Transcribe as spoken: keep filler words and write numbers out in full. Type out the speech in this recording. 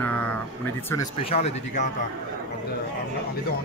Un'edizione speciale dedicata ad, alle donne.